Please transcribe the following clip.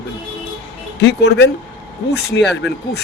কি করবেন? কুশ নিয়ে আসবেন, কুশ।